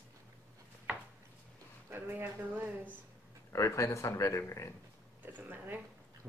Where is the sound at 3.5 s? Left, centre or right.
Left.